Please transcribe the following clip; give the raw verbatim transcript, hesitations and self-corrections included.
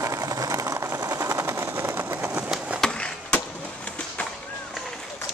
(no speech)